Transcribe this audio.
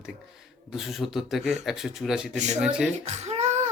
270 থেকে 184-তে নেমেছে।